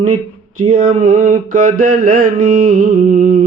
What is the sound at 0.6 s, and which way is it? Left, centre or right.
Mantra, right.